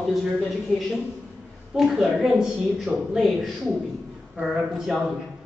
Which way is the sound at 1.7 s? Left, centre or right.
Centre.